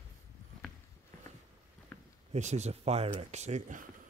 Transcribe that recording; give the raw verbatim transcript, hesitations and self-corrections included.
This is a fire exit.